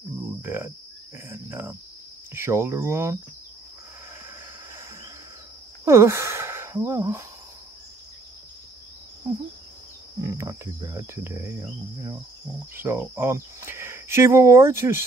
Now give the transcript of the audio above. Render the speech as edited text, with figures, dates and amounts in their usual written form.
A little bit. And the shoulder wound. Well, not too bad today, you know. So, Shiva Wards, who's